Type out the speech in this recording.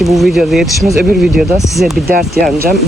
Bu videoda yetişmez. Öbür videoda size bir dert yanacağım.